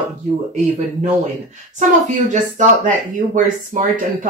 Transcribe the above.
You even knowing. Some of you just thought that you were smart and thought